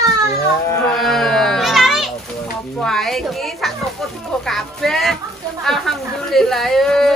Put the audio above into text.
Ya. Apa ae iki sak toko digo kabeh. Alhamdulillah.